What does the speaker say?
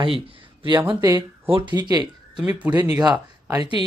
नाही. प्रिया म्हणते, हो ठीक आहे, तुम्ही पुढे निघा. आणि ती.